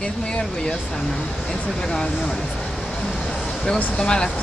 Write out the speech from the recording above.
Es muy orgullosa, ¿no? Eso es lo que más me molesta. Luego se toma las